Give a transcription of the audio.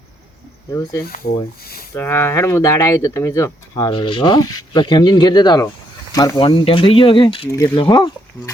એવું છે? હોય. તો હા, હેડ, હું દાડા આવ્યો તો તમે જો. હા, રડો હો. તો ખેમજીને ઘેર જતા રહો, મારે ફોન ટાઈમ થઈ ગયો કે એટલે હો.